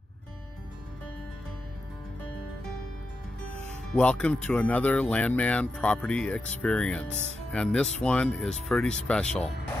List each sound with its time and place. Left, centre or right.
3.9 s speech: centre